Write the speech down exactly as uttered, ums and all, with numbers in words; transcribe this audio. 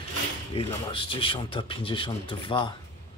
Ile masz? dziesiąta pięćdziesiąt dwa.